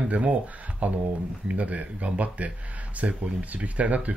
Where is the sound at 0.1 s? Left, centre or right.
Right.